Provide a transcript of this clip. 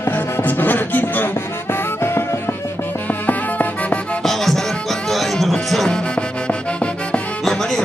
Escoger el quinto. Vamos a ver cuánto hay de producción. Bienvenido.